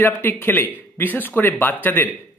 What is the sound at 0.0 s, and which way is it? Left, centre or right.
Speech, left.